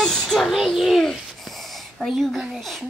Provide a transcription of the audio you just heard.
Are you gonna